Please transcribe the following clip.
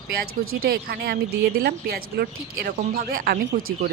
পেঁয়াজ কুচিটা এখানে আমি দিয়ে দিলাম। পেঁয়াজগুলো ঠিক এরকমভাবে আমি কুচি করে।